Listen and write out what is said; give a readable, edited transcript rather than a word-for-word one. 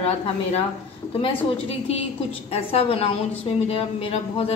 रहा था मेरा, तो मैं सोच रही थी कुछ ऐसा बनाऊं जिसमें मुझे मेरा बहुत।